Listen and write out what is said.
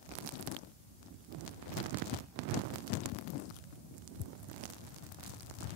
(no speech)